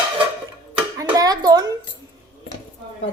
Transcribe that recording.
आणि त्याला दोन.